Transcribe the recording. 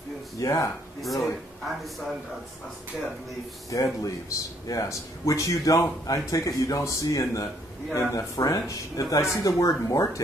Yeah, really. They say understand as dead leaves. Dead leaves, yes. Which you don't, I take it you don't see in the French? I see the word morte.